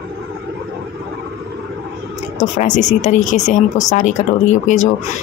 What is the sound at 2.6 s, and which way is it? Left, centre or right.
Speech, left.